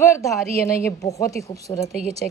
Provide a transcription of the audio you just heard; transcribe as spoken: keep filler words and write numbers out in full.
धारी है ना, ये बहुत ही खूबसूरत है। ये चेक।